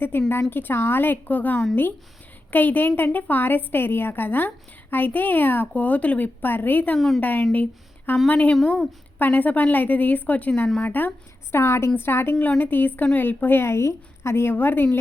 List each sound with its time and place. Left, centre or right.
0.0 s a woman's voice: left
5.7 s speech: left
6.2 s a woman's voice: left
11.5 s a woman's voice: left
11.9 s a woman's voice: left
12.4 s a woman's voice: left
14.5 s a woman's voice: left